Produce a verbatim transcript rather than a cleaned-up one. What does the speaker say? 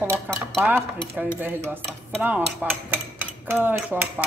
Colocar páprica ao invés do açafrão, a páprica picante ou a páprica.